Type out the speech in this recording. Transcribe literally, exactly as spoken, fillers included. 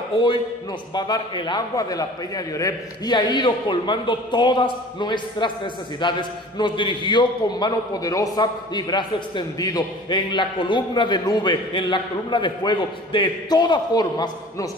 Hoy nos va a dar el agua de la peña de Horeb y ha ido colmando todas nuestras necesidades. Nos dirigió con mano poderosa y brazo extendido en la columna de nube, en la columna de fuego. De todas formas nos